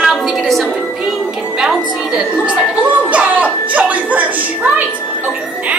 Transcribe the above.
I'm thinking of something pink and bouncy that looks like a balloon. Ah, jellyfish! Right! Okay, now.